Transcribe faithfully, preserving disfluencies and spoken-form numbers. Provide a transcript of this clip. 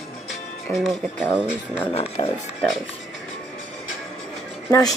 And we'll get those. No, not those. Those. Now she